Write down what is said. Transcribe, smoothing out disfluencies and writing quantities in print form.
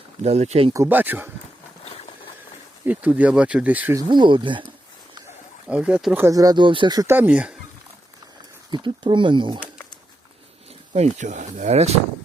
Далеченько бачу. І тут я бачу, десь щось було одне. А вже трохи зрадувався, що там є. І тут проминув. Ну нічого, зараз.